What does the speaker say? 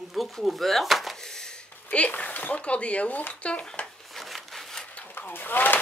Beaucoup au beurre. Et encore des yaourts. Encore, encore.